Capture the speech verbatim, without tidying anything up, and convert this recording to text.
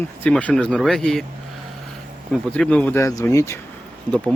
Ці машини з Норвегії. Кому потрібно буде, дзвоніть, допоможемо.